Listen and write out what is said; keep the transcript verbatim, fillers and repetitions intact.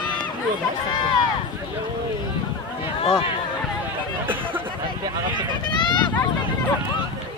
あ。